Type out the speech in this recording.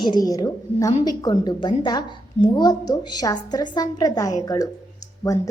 ಹಿರಿಯರು ನಂಬಿಕೊಂಡು ಬಂದ 30 ಶಾಸ್ತ್ರ ಸಂಪ್ರದಾಯಗಳು. 1.